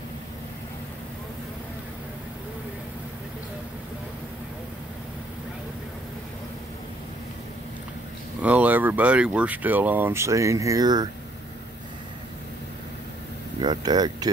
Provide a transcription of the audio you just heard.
Well, everybody, we're still on scene here. Got the activity.